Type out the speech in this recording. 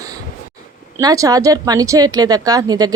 నా ఛార్జర్ పని చేయట్లేదక్క, నీ దగ్గర.